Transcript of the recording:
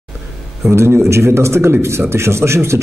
W dniu 19 lipca 1800.